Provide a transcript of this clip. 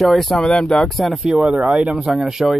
Show you some of them. Doug sent a few other items. I'm going to show you.